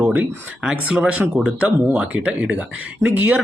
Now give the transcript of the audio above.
റോഡിൽ ആക്സിലറേഷൻ കൊടുത്ത് മൂവ് ആക്കിയിട്ട് ഇടുക. ഇനി ഗിയർ.